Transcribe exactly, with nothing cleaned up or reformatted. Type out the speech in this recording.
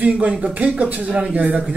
인 거니까 K값 찾으라는 게 아니라 그냥.